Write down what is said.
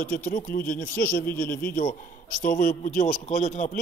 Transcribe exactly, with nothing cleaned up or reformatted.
Трюк, люди не все же видели видео, что вы девушку кладете на плечи.